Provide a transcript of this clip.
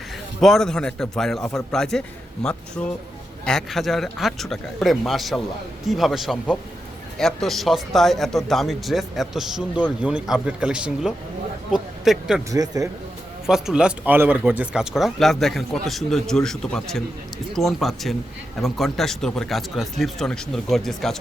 বড় ধরনের একটা ভাইরাল অফার প্রাইজে মাত্র 1800 টাকায়। ওরে মার্শাল্লাহ, কীভাবে সম্ভব এত সস্তায় এত দামি ড্রেস, এত সুন্দর ইউনিক আপডেট কালেকশনগুলো। প্রত্যেকটা ড্রেসের first to last all over gorgeous কাজ করা। প্লাস দেখেন কত সুন্দর জরি সুতো পাচ্ছেন, স্টোন পাচ্ছেন এবং কন্ট্রাস্ট সুতোর উপরে কাজ করা, স্লিভসটা অনেক সুন্দর গর্জিয়াস কাজ।